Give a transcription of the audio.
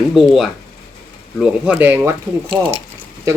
บัว หลวงพ่อแดงวัดทุ่งคอก จัง